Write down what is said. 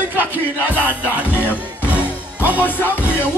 Cocky in a London name. How much champagne?